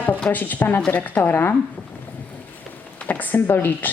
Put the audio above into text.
Poprosić pana dyrektora, tak symbolicznie.